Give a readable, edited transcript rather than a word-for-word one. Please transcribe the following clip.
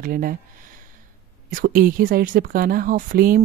लेना है। इसको एक ही साइड से पकाना है और फ्लेम।